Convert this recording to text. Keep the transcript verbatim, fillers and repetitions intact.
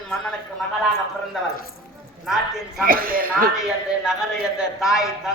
மன்னனுக்கு மகளாக பிறந்தவள். நாட்டின் சபையிலே நாடு என்று நகர் என்று தாய்.